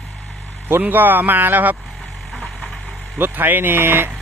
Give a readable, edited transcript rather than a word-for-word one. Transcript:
ฝนก็มาแล้วครับ รถไถนี่